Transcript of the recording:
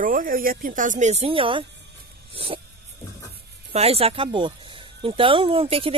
Eu ia pintar as mesinhas, ó. Mas acabou. Então, vamos ter que